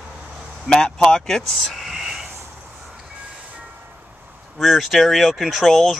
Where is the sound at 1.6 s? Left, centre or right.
Centre.